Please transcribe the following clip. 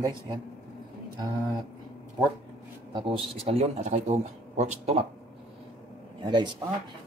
Guys, ayan. Pork, tapos escallion, at saka itong pork stomach. Ayan guys.